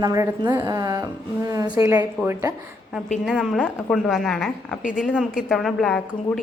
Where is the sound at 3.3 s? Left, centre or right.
Centre.